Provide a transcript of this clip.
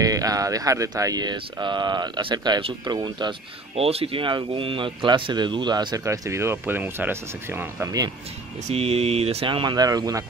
A dejar detalles acerca de sus preguntas, o si tienen alguna clase de duda acerca de este video, pueden usar esta sección también. Si desean mandar alguna